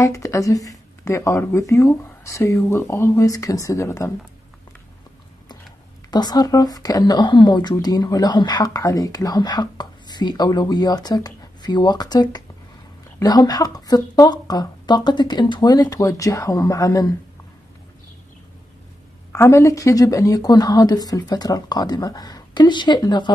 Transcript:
Act as if they are with you, so you will always consider them. تصرف كأنهم موجودين ولهم حق عليك، لهم حق في أولوياتك، في وقتك، لهم حق في الطاقة، طاقتك أنت وين توجهها ومع من. عملك يجب أن يكون هادف في الفترة القادمة. كل شيء له.